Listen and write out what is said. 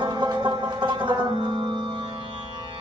(no speech)